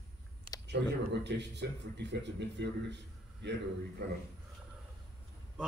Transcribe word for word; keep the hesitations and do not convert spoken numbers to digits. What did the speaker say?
Charlie, do you have a rotation set for defensive midfielders yet, or are you kind of?